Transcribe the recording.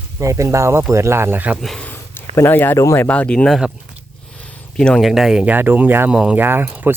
ใหญ่เป็นบ่าวมาเปิดร้านนะครับ เพิ่นเอายาดมให้บ่าวดินนะครับ พี่น้องอยากได้ยาดมยาหม่องยาพ่น